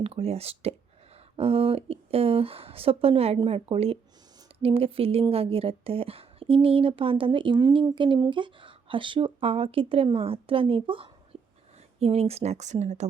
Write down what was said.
ತಿನ್ಕೊಳ್ಳಿ ಅಷ್ಟೇ. ಸೊಪ್ಪನ್ನು ಆ್ಯಡ್ ಮಾಡ್ಕೊಳ್ಳಿ, ನಿಮಗೆ ಫಿಲ್ಲಿಂಗ್ ಆಗಿರುತ್ತೆ. ಇನ್ನೇನಪ್ಪ ಅಂತಂದರೆ ಈವ್ನಿಂಗ್ಗೆ ನಿಮಗೆ ಹಸಿವು ಆಗಿದ್ದರೆ ಮಾತ್ರ ನೀವು ಈವ್ನಿಂಗ್ ಸ್ನ್ಯಾಕ್ಸನ್ನು.